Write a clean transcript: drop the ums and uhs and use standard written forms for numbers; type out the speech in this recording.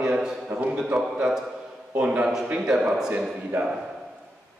Herumgedoktert und dann springt der Patient wieder.